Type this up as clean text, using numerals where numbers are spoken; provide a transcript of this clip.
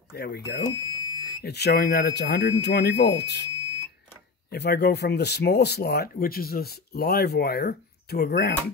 There we go. It's showing that it's 120 volts. If I go from the small slot, which is the live wire, to a ground,